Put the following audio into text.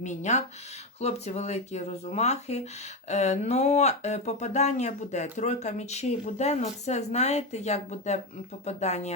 Міняв. Хлопці великі розумахи. Но попадання буде, тройка мечей буде, но це, знаєте, як буде попадання?